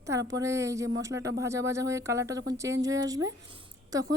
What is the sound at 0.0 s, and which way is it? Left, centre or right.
A woman's voice, centre.